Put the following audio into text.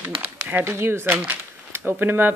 Had to use them. Open them up.